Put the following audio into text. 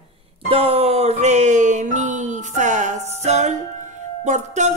Do, re, mi, fa, sol. Por todo.